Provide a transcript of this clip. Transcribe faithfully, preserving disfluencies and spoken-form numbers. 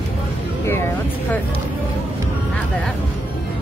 Here, let's put not that.